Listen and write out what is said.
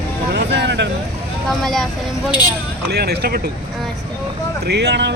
കമലഹാസൻ എങ്ങനെയുണ്ടായിരുന്നു? കമലഹാസനും പൊളിയാണ്. പൊളിയാണ്, ഇഷ്ടപ്പെട്ടു. ആ, ഇഷ്ടം. 3 കാണാൻ.